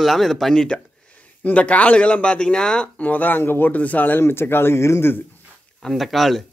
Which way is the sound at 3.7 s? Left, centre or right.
Left.